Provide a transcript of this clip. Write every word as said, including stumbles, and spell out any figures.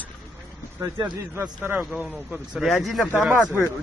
Статья двести двадцать вторая Уголовного кодекса Ни один автомат вы.